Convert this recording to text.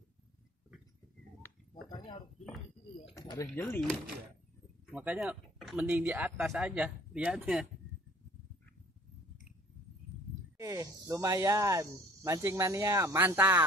Makanya harus jeli di sini ya. Harus jeli ya. Makanya mending di atas aja lihatnya. Lumayan, mancing mania mantap.